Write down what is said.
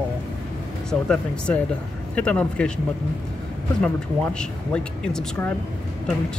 So with that being said, hit that notification button. Please remember to watch, like, and subscribe. Don't forget